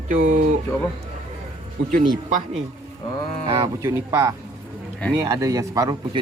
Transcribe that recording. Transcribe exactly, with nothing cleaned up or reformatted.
Pucuk Pucuk apa? Pucuk nipah ni. Oh. Ha, pucuk nipah. Ini ada yang separuh pucuk.